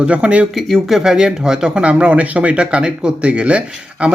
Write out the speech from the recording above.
যখন UK variant হয় তখন আমরা অনেক সময় এটা কানেক্ট করতে গেলে।